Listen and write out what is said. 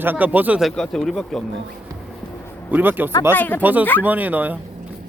잠깐 벗어도 될 것 같아. 우리밖에 없네. 우리밖에 없어. 마스크 아빠, 이거 벗어서 주머니에 넣어요.